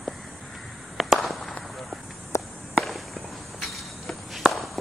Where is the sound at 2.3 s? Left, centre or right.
Left.